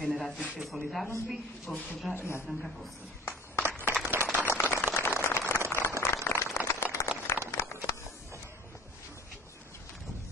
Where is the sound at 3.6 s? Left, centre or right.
Right.